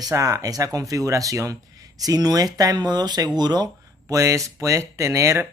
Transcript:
Esa configuración. Si no está en modo seguro, pues puedes tener